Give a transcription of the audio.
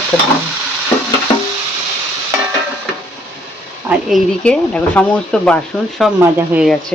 আর এইদিকে দেখো সমস্ত বাসন সব মাজা হয়ে গেছে।